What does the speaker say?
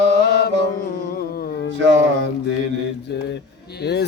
నామం శాంతినిచ్చే.